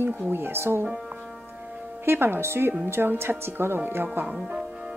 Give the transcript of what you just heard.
顧耶穌。希伯來書5章7節嗰度有講。